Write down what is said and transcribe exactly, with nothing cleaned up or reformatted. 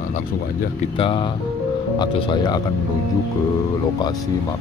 Langsung aja kita atau saya akan menuju ke lokasi.